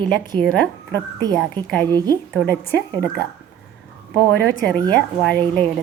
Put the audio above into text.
ഇല കീറ് വൃത്തിയാക്കി കഴുകി തുടച്ച് എടുക്കാം. അപ്പോൾ ഓരോ ചെറിയ വാഴയില.